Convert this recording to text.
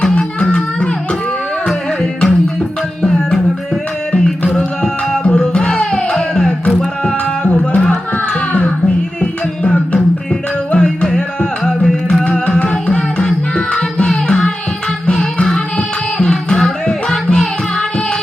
வேலா வேலா. வெள்ளின் நல்ல ரதமேறி முருகா முருகா, அட குமரா குமரா, நீயும் வீதியெல்லாம் சுற்றிடுவாய் வேலா வேலா. நன்னானே நானே நன்னே நானே நன்னா நன்னே நானே.